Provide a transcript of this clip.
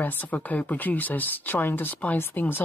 Rest of her co-producers trying to spice things